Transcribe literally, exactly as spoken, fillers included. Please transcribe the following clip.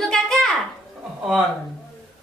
काका। अँ।